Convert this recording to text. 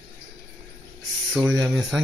それでは皆さん。